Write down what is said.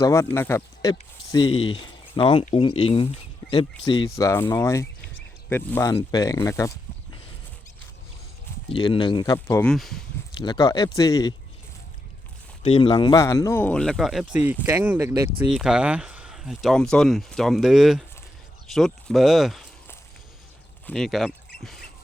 สวัสดีนะครับ FC น้องอุงอิง FC สาวน้อย เพชรบ้านแปงนะครับ ยืนหนึ่งครับผม แล้วก็ FC ทีมหลังบ้านโน่นแล้วก็ FC แก๊งเด็กๆสี่ขา จอมซนจอมดือ สุดเบอร์ นี่ครับ